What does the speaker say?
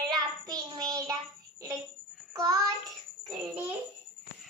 मेरा रिकॉर्ड करे।